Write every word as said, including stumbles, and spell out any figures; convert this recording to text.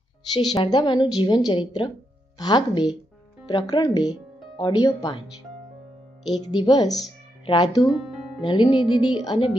શ્રી શારદામાનું જીવન ચરિત્ર ભાગ બે, પ્રકરણ બે, ઓડિયો પાંચ. એક દિવસ રાધુ, નલિની દીદી અને